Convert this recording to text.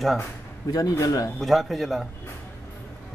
बुझा। बुझा नहीं, जल रहा है। बुझा फिर जला।